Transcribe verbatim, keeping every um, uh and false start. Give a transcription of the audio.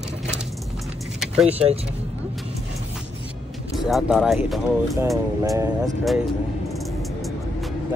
Appreciate you. See, I thought I hit the whole thing, man. That's crazy.